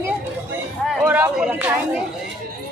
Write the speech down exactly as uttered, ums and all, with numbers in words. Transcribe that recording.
और आपको दिखाएंगे।